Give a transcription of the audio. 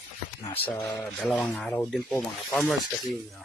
Nasa 2 araw din po, mga farmers, kasi.